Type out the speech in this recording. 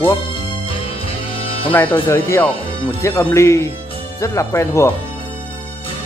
Quốc. Hôm nay tôi giới thiệu một chiếc âm ly rất là quen thuộc.